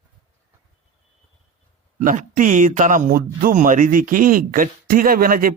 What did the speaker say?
నట్టి తన ముద్దు మరిదికి గట్టిగా.